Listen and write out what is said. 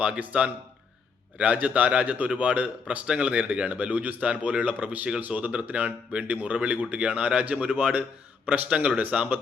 പാകിസ്ഥാൻ രാജ്യത്ത് ഒരുപാട് പ്രശ്നങ്ങൾ നേരിടുകയാണ്. ബലൂചിസ്ഥാൻ പോലെയുള്ള പ്രവിശ്യകൾ സ്വാതന്ത്ര്യത്തിന് വേണ്ടി മുറവിളി കൂട്ടുകയാണ്. ആ രാജ്യം ഒരുപാട് പ്രശ്നങ്ങളുടെ,